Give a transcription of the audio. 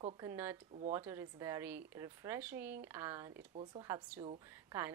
Coconut water is very refreshing and it also helps to kind